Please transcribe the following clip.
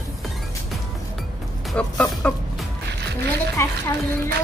Up, up, up. Ini dikacau dulu.